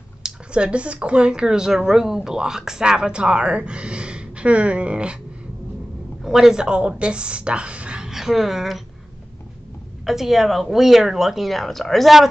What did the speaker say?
So this is Quacker's Roblox avatar. What is all this stuff? I think you have a weird looking avatar. His